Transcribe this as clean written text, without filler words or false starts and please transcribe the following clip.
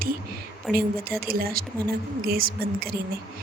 પણ એ હું બધાથી લાસ્ટમાં નાખું, ગેસ બંધ કરીને.